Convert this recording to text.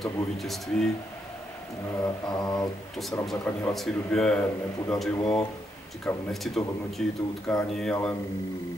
To bylo vítězství a to se nám v základní hrací době nepodařilo. Říkám, nechci to hodnotit, to utkání, ale